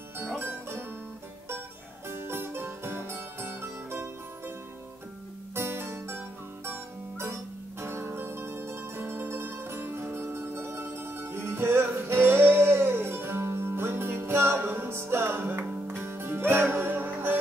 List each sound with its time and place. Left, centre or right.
0.4 s music: right
2.0 s music: right
5.5 s music: right